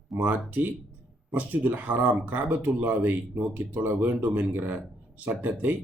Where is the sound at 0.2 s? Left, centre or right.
Right.